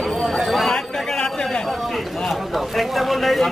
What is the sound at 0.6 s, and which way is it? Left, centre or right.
Speech, centre.